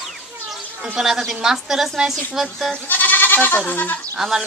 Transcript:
पण आता ते मास्तरच नाही शिकवत तर का करून आम्हाला.